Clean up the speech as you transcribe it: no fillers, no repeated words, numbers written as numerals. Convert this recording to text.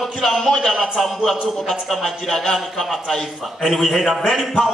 Kila mmoja anatambua tuko katika majira gani kama taifa. And we had a very powerful